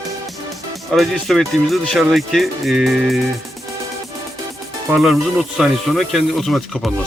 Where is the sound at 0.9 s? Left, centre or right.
Centre.